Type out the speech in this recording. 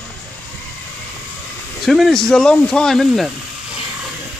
2 minutes is a long time, isn't it?